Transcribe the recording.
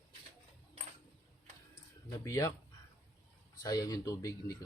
Nabiyak. Sayang yung tubig, hindi ko